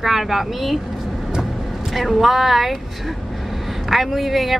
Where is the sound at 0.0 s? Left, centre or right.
Centre.